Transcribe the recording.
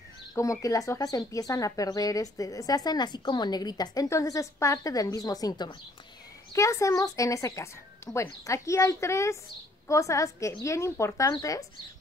Como que las hojas empiezan a perder, se hacen así como negritas. Entonces es parte del mismo síntoma. ¿Qué hacemos en ese caso? Bueno, aquí hay tres cosas que bien importantes.